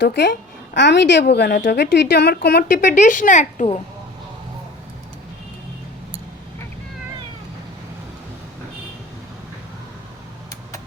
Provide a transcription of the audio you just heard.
তোকে? আমি দেবো কেন তোকে? তুই তো আমার কোমর টিপে দিস না একটু।